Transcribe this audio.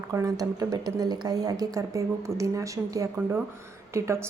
ಮಾಡ್ಕೊಳ್ಳೋಣ ಅಂತ ಅಂದ್ಬಿಟ್ಟು ಬೆಟ್ಟದ ನೆಲ್ಲಿಕಾಯಿ ಹಾಗೆ ಕರಿಬೇವು, ಪುದೀನ, ಶುಂಠಿ ಹಾಕ್ಕೊಂಡು ಡಿಟಾಕ್ಸ್.